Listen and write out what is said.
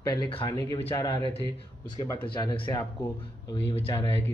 पहले खाने के विचार आ रहे थे, उसके बाद अचानक से आपको ये विचार आया कि।